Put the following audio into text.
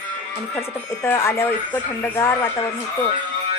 आणि खरंच तर इथं आल्यावर इतकं थंडगार वातावरण होतं.